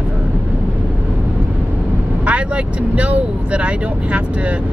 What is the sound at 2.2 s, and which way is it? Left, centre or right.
Speech, right.